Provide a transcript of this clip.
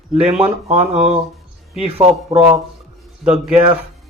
Lemon on a Piece of Rock, The Gap.